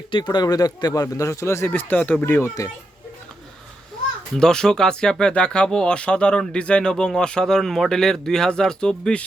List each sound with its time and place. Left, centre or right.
0.1 s speech: left
1.0 s a man's voice: left
1.7 s speech: left
4.4 s speech: centre